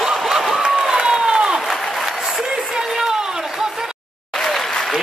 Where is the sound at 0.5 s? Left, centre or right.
Centre.